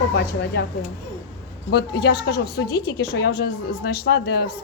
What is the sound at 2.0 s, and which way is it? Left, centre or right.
A woman's voice, left.